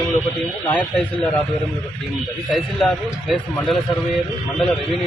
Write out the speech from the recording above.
ఒక టీము, నాయబ్ తహసీల్దార్ ఆధ్వర్యంలో ఒక టీం ఉంటుంది. తహసీల్దారు ప్లస్ మండల సర్వేయరు, మండల రెవెన్యూ.